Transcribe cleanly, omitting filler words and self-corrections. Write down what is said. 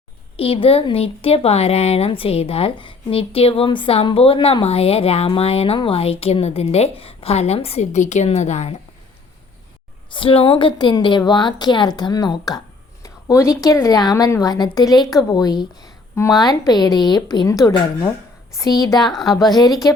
ഇത് നിത്യപാരായണം ചെയ്താൽ നിത്യവും സമ്പൂർണമായ രാമായണം വായിക്കുന്നതിന്റെ ഫലം സിദ്ധിക്കുന്നതാണ്. ശ്ലോകത്തിന്റെ വാക്യാർത്ഥം നോക്കാം. ഒരിക്കൽ രാമൻ വനത്തിലേക്ക് പോയി മാൻപേടയെ പിന്തുടർന്നു. സീത.